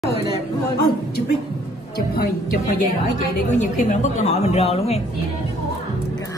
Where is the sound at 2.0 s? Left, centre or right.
Left.